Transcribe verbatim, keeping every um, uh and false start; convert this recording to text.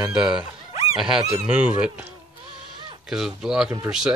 And uh, I had to move it because it was blocking per se.